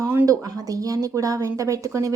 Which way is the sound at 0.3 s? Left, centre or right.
Right.